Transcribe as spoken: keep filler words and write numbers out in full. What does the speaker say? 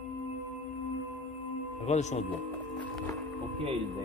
Le cose sono due. O chi è il